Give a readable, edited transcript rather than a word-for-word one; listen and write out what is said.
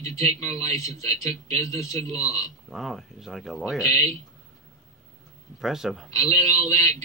To take my license. I took business and law. Wow, he's like a lawyer. Okay? Impressive. I let all that